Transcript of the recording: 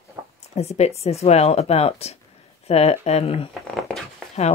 There's bits as well about the how